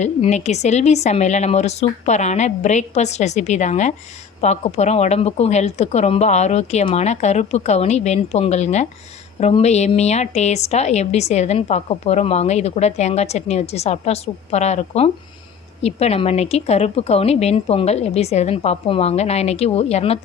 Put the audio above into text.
இன்றைக்கி செல்வி சமையலில் நம்ம ஒரு சூப்பரான பிரேக்ஃபாஸ்ட் ரெசிபி தாங்க பார்க்க போகிறோம். உடம்புக்கும் ஹெல்த்துக்கும் ரொம்ப ஆரோக்கியமான கருப்பு கவுனி வெண்பொங்கலுங்க. ரொம்ப எம்மியாக டேஸ்ட்டாக எப்படி செய்கிறதுன்னு பார்க்க போகிறோம் வாங்க. இது கூட தேங்காய் சட்னி வச்சு சாப்பிட்டா சூப்பராக இருக்கும். இப்போ நம்ம இன்றைக்கி கருப்பு கவுனி வெண்பொங்கல் எப்படி செய்கிறதுன்னு பார்ப்போம் வாங்க. நான் இன்றைக்கி 200.